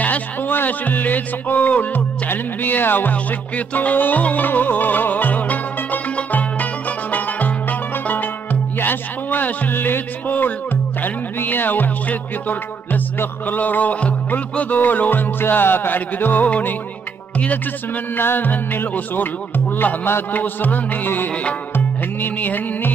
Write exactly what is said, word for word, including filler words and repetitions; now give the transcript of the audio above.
عشق واش اللي تقول تعلم بيا وحشك طول. يا عشق واش اللي تقول تعلم بيا وحشك طول، لا تدخل روحك بالفضول وانت فعل قدوني. إذا تتمنى مني الأصول والله ما توصلني. هنيني هني.